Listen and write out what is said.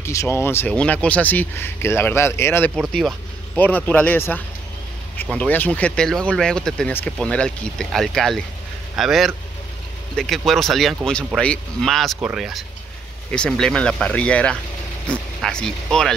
X11, una cosa así, que la verdad era deportiva por naturaleza, pues cuando veías un GT, luego, luego te tenías que poner al quite, al cale. A ver de qué cuero salían, como dicen por ahí, más correas. Ese emblema en la parrilla era así, órale.